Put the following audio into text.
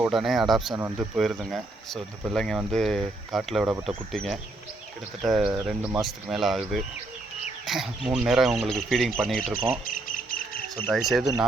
உடனே அடாப்ஷன் வந்து போயிடுதுங்க. ஸோ இந்த பிள்ளைங்க வந்து காட்டில் விடப்பட்ட குட்டிங்க. கிட்டத்தட்ட 2 மாதத்துக்கு மேலே ஆகுது. 3 நேரம் உங்களுக்கு ஃபீடிங் பண்ணிக்கிட்டு இருக்கோம். ஸோ தயவுசெய்து.